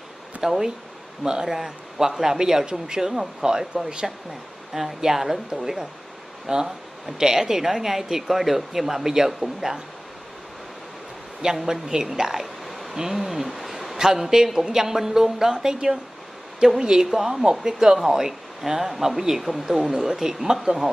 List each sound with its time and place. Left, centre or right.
0.4 s speech: centre
3.1 s speech: centre
7.4 s speech: centre
11.6 s a woman's voice: centre
20.7 s speech: right